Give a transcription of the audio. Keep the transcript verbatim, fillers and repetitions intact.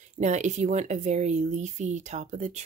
Now, if you want a very leafy top of the tree,